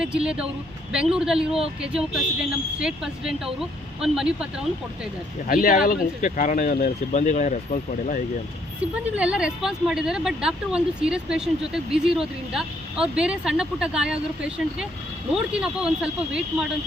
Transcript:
ಜಿಲ್ಲೆದವರು, ಬೆಂಗಳೂರದಲ್ಲಿರೋ KGM president, ನಮ್ಮ state president ಅವರು ಒಂದು ಮನವಿ ಪತ್ರವನ್ನು ಕೊಡ್ತಾ ಇದ್ದಾರೆ. ಈ ಹಲ್ಲೆ ಆಗಲು ಮುಖ್ಯ ಕಾರಣ ಏನು? ಸಿಬ್ಬಂದಿಗಳೇ ರೆಸ್ಪಾನ್ಸ್ ಮಾಡಿಲ್ಲ, ಹೇಗೆ ಅಂತ? ಸಿಬ್ಬಂದಿಗಳೆಲ್ಲ ರೆಸ್ಪಾನ್ಸ್ ಮಾಡಿದ್ದಾರೆ. ಬಟ್ ಡಾಕ್ಟರ್ ಒಂದು ಸೀರಿಯಸ್ ಪೇಷಂಟ್ ಜೊತೆ ಬ್ಯುಸಿ ಇರೋದ್ರಿಂದ ಅವ್ರು ಬೇರೆ ಸಣ್ಣ ಪುಟ್ಟ ಗಾಯ ಆಗಿರೋ ಪೇಷಂಟ್ಗೆ ನೋಡ್ತೀನಪ್ಪ, ಒಂದು ಸ್ವಲ್ಪ ವೇಟ್ ಮಾಡು ಅಂತ.